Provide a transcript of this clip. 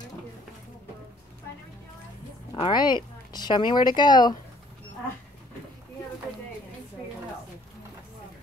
All right, show me where to go. You have a good day. Thanks for your help.